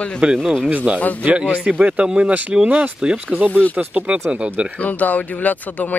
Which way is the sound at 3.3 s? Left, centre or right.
Right.